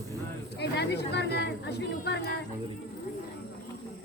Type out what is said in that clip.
ஏய் தனுஷ் உட்காருங்க, அஸ்வின் உட்காருங்க.